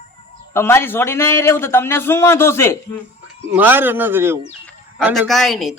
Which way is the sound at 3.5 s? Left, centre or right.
Centre.